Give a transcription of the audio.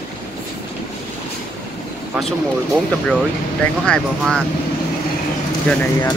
Mã số 10 450, đang có hai bờ hoa. Giờ này.